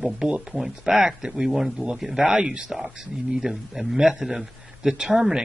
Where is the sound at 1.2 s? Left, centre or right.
Right.